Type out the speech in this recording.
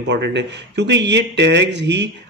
Important है, क्योंकि ये टैग्स ही।